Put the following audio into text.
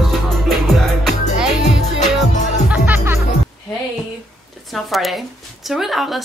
Hey YouTube. Hey, it's now Friday. So I went out last